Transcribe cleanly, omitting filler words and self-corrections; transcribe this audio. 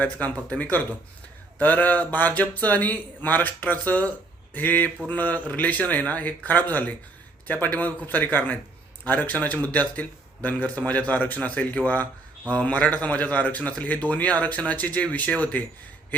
करायचं काम फक्त मी करतो. तर भाजपचं आणि महाराष्ट्राचं हे पूर्ण रिलेशन आहे ना, हे खराब झाले. त्या पाठीमागे खूप सारी कारणं आहेत. आरक्षणाचे मुद्दे असतील, धनगर समाजाचं आरक्षण असेल किंवा मराठा समाजाचं आरक्षण असेल, हे दोन्ही आरक्षणाचे जे विषय होते हे.